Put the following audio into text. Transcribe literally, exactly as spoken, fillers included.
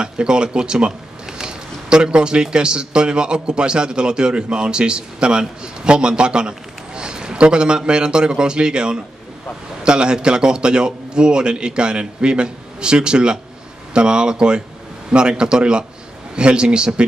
Ja koolle kutsuma. Torikokousliikkeessä toimiva Occupy Säätytalo-työryhmä on siis tämän homman takana. Koko tämä meidän torikokousliike on tällä hetkellä kohta jo vuoden ikäinen. Viime syksyllä tämä alkoi Narinkkatorilla Helsingissä.